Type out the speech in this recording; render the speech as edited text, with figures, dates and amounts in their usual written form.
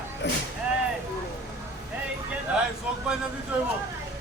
চোখ বাইনা দিতে হইব।